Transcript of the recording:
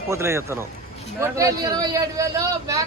పోతులే చెప్తాను. 27,000.